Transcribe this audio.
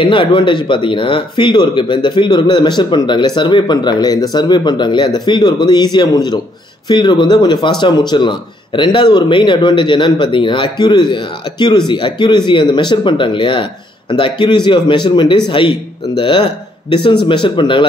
என்ன அட்வான்டேஜ் பார்த்தீங்கன்னா, field work. இப்போ இந்த ஃபீல்டு ஒர்க்ல அதை மெஷர் பண்ணுறாங்களே, சர்வே பண்ணுறாங்களே, இந்த சர்வே பண்ணுறாங்களே, அந்த ஃபீல்டு ஒர்க் வந்து ஈஸியாக முடிஞ்சிடும். ஃபீல்டு ஒர்க் வந்து கொஞ்சம் ஃபாஸ்ட்டாக முடிச்சிடலாம். ரெண்டாவது ஒரு மெயின் அட்வான்டேஜ் என்னன்னு பார்த்தீங்கன்னா, அக்யூரசி அந்த மெஷர் பண்ணுறாங்க இல்லையா, அந்த accuracy of measurement is high. அந்த டிஸ்டன்ஸ் மெஷர் பண்ணுறாங்களா.